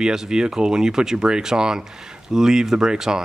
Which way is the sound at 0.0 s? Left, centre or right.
Centre.